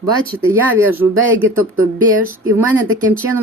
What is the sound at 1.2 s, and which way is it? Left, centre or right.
Speech, right.